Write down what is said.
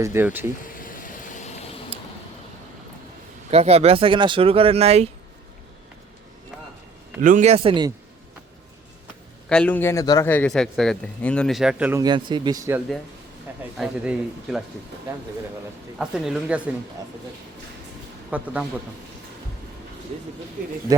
দিয়ে উঠি। কাকা বেচা কেনা শুরু করেন নাই? লুঙ্গি আছে নি? কাল লুঙ্গি এনে ধরা খেয়ে গেছে এক জায়গাতে, ইন্দোনেশিয়া একটা লুঙ্গি আনছি 20 রিয়াল দিয়ে, আইসে দেই প্লাস্টিক। আসেনি লুঙ্গি আসেনি? কত দাম? কত?